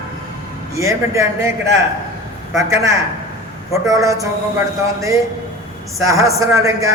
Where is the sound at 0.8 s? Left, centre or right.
Centre.